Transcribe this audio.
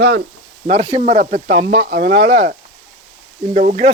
தான் நரசிம்மரை பெற்ற அம்மா. அதனால் இந்த உக்ர.